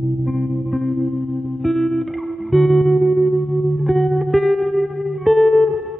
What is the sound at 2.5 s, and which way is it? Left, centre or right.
Music, centre.